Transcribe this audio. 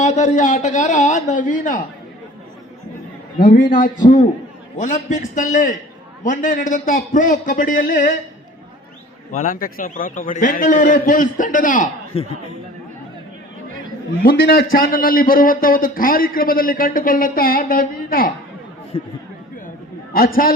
ಮಾದರಿಯ ಆಟಗಾರ ನವೀನ. ನವೀನ್ ಅಚ್ಚು. ಒಲಿಂಪಿಕ್ಸ್ ನಲ್ಲಿ ಮೊನ್ನೆ ನಡೆದಂತಹ ಪ್ರೋ ಕಬಡ್ಡಿಯಲ್ಲಿ Olympics pro kabaddi. Bengaluru Bulls ತಂಡದ ಮುಂದಿನ ಚಾನೆಲ್ ನಲ್ಲಿ ಬರುವಂತ ಒಂದು ಕಾರ್ಯಕ್ರಮದಲ್ಲಿ ಕಂಡುಕೊಳ್ಳುವಂತ ನವೀನ ಅಚಾಲ.